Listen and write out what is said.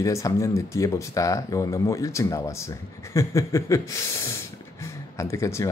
미래 3년 뒤에 봅시다. 요거 너무 일찍 나왔어요. 안 되겠지만.